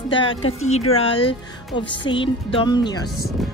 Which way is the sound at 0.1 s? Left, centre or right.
Centre.